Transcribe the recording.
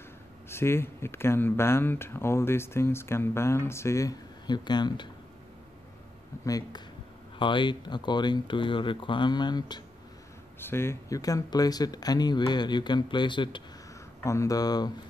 See, it can bend, all these things can bend. See, you can make height according to your requirement. See, you can place it anywhere. You can place it on the